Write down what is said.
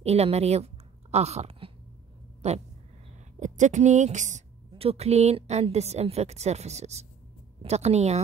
إلى مريض آخر. طيب، ال techniques to clean and disinfect surfaces، تقنيات.